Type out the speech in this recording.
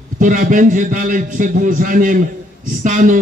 Która będzie dalej przedłużaniem stanu.